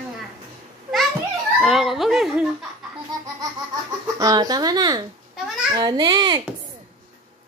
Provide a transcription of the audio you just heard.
Oh, kumbaga. Oh, tama na. Tama na. Oh, next.